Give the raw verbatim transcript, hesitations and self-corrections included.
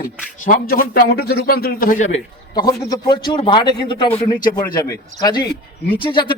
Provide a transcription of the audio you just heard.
সব যখন টমেটোতে রূপান্তরিত হয়ে যাবে তখন কিন্তু প্রচুর ভারে কিন্তু টমেটো নিচে পড়ে যাবে। কাজেই নিচে যাতে।